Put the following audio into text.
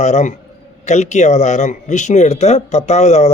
கல்கி அவதாரம், விஷ்ணு எடுத்த 10வது அவதாரம்.